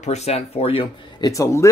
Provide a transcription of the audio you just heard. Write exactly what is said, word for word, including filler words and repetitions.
percent for you. It's a little